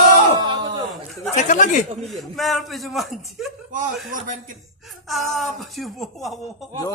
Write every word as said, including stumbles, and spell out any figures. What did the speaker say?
Second lagi. Melpi cuma anjir. Wah, keluar bengkit. Apa sih, wow.